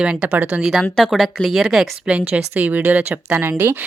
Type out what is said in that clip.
వెంట పడుతుంది, ఇదంతా కూడా క్లియర్గా ఎక్స్ప్లెయిన్ చేస్తూ ఈ వీడియోలో చెప్తానండి.